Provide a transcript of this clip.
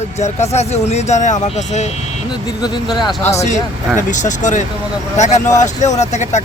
যার কাছে আছে উনি জানে, আমার কাছে দীর্ঘদিন ধরে আসা আসি, একটা বিশ্বাস করে টাকা নেওয়া আসলে ওনার থেকে টাকা।